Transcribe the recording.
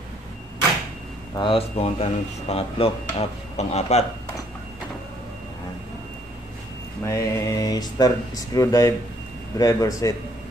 Tapos pumunta ng pangatlo at pang-apat. May star screwdriver set.